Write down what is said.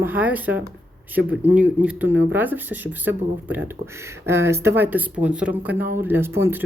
Намагаюся, щоб ніхто не образився, щоб все було в порядку. Ставайте спонсором каналу. Для спонсорів.